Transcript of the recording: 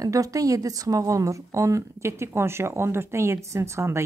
4-dən 7 çıxmaq olmur. 10, getdik qonşuya, 14-dən 7-sini çıxanda.